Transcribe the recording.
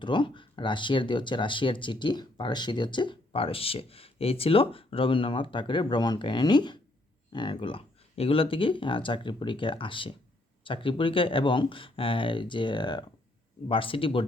রাশিয়ার দিয়ে হচ্ছে রাশিয়ার চিঠি, পারস্য দিয়ে হচ্ছে পারস্যে। এই ছিল রবীন্দ্রনাথ ঠাকুরের ভ্রমণ কাহিনী। এগুলো থেকে চাকরি পরীক্ষায় আসে, চাকরি পরীক্ষায় এবং যে ভার্সিটি বোর্ড।